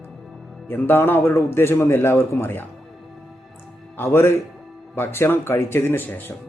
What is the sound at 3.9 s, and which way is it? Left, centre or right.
A man's voice, left.